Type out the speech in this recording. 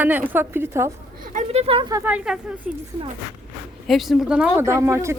Tane ufak pirit al. Ay bir de falan fabrikasının CD'sini al. Hepsini buradan alma, daha market.